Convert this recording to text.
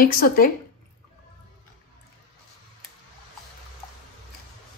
Mix होते.